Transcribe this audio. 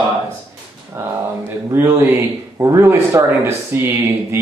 Size. We're really starting to see